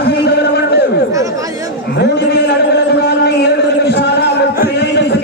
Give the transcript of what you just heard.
5వ రౌండ్ 3000 అడుగుల దూరాన్ని 7 నిమిషాల 35.